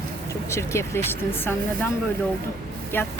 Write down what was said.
Çok çirkefleştin sen. Neden böyle oldun? Gel.